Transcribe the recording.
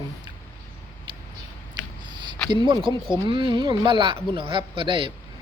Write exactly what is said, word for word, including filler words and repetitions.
กินม่วนขมๆม่วนมะละบุญเนาะครับ ก็ได้